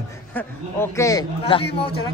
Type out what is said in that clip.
Oke. Nanti mau jalan.